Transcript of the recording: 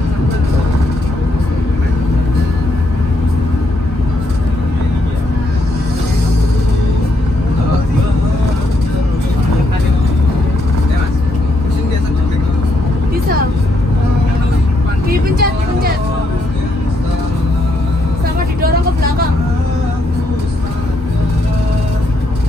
Ya, Mas. Sini biasa diklik. Bisa. Dipencet, dipencet. Sama didorong ke belakang.